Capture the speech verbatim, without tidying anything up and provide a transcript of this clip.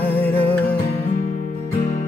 Up.